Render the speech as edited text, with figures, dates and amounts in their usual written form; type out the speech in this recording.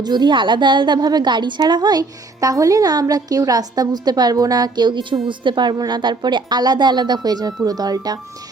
যদি আলাদা আলাদাভাবে গাড়ি ছাড়া হয় তাহলে না আমরা কেউ রাস্তা বুঝতে পারবো না, কেউ কিছু বুঝতে পারবো না, তারপরে আলাদা আলাদা হয়ে যাবে পুরো দলটা।